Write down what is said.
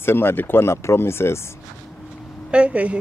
Sema alikuwa na promises. Hey, hey, hey.